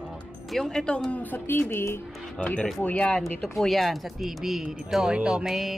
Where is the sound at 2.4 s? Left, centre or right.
Left.